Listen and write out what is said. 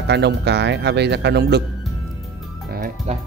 Canon cái, AV ra Canon đực. Đấy, đây.